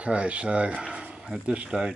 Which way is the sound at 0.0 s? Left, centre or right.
Right.